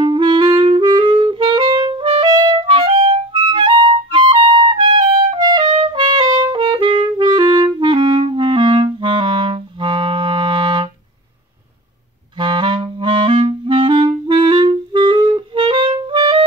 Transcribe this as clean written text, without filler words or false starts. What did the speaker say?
(no speech)